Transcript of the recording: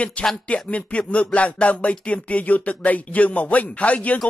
ឆន្ទៈមានភាពងើបឡើងដើម្បីទាមទារយកទឹកដីយើងមកវិញហើយយើង។